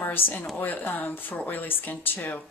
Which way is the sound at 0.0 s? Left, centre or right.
Left.